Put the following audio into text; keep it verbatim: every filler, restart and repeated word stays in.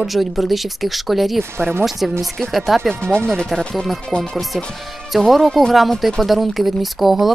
Нагороджують бердичівських школярів, переможців міських етапів мовно-літературних конкурсів. Цього року грамоти і подарунки від міського голови.